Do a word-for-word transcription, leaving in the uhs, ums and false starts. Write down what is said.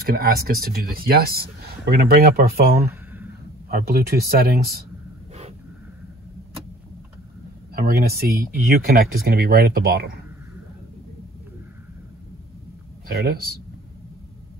It's gonna ask us to do this yes. We're gonna bring up our phone, our Bluetooth settings, and we're gonna see Uconnect is gonna be right at the bottom. There it is.